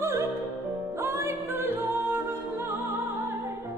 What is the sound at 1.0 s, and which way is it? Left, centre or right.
Music, right.